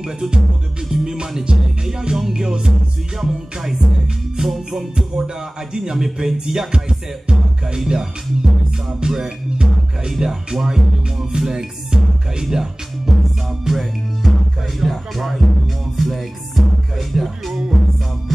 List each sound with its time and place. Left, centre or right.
0.0 s music: centre
4.4 s music: right
13.7 s music: centre
17.1 s speech: centre